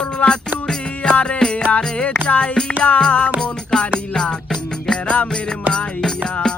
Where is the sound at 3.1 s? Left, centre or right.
Left.